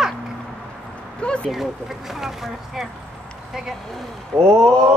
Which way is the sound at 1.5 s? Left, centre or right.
Centre.